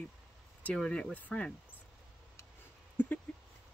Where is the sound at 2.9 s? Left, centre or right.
Left.